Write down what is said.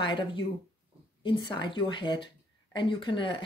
Of you, inside your head, and you can